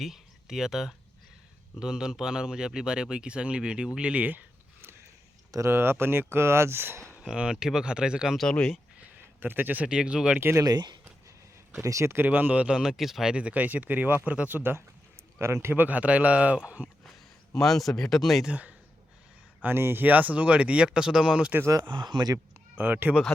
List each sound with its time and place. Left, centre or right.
0.0 s speech: centre; by 4.4 s right
5.5 s speech: right
5.7 s speech: right
7.2 s speech: centre
9.4 s speech: right
9.8 s speech: centre
11.8 s speech: right
12.1 s speech: right; by 13.3 s centre
13.3 s speech: right
15.7 s speech: right
17.5 s speech: centre
19.6 s speech: right; by 21.5 s centre
21.6 s speech: right
22.8 s speech: right